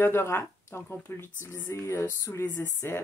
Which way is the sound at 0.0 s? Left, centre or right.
Left.